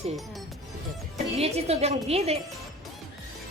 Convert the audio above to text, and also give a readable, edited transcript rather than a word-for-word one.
দিয়েছিস তো, দেখুন দিয়ে দে।